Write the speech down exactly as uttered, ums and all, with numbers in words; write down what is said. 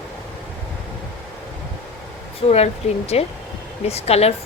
Floral প্রিন্টের, বেশ colourful.